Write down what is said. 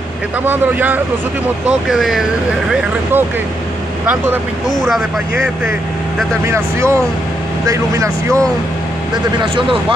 Estamos dándole ya los últimos toques de retoque, tanto de pintura, de pañete, de terminación, de iluminación, de terminación de los